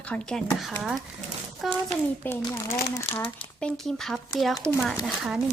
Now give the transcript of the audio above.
ขอนแก่นนะคะ ก็จะมีเป็นอย่างแรกนะคะ เป็นครีมพับริลัคคุมะนะคะ